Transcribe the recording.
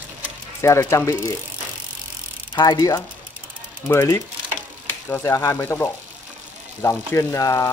Xe được trang bị hai đĩa 10 lít cho xe 20 tốc độ, dòng chuyên.